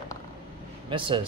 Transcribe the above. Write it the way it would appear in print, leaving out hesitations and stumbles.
Misses.